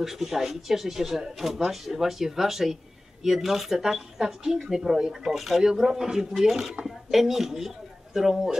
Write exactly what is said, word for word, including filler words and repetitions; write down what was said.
Szpitali. Cieszę się, że to właśnie w waszej jednostce tak, tak piękny projekt powstał i ogromnie dziękuję Emilii, którą